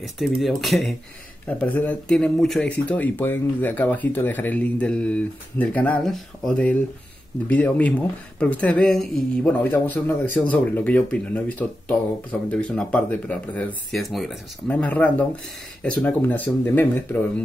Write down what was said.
Este video que al parecer tiene mucho éxito y pueden, de acá abajito dejaré el link del canal o del video mismo para que ustedes vean. Y bueno, ahorita vamos a hacer una reacción sobre lo que yo opino. No he visto todo, solamente he visto una parte, pero al parecer sí es muy gracioso. Memes Random es una combinación de memes, pero en